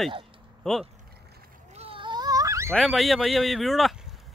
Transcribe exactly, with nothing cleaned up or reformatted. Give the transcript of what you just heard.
ഓ Ryan പയ്യെ പയ്യെ പയ്യെ വീഴൂടാ.